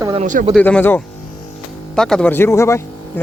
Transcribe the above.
મજાનું છે બધું, તમે જો તાકાતવર જીરું છે ભાઈ.